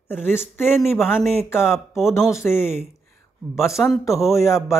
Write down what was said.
रिश्ते निभाने का पौधों से, बसंत हो या।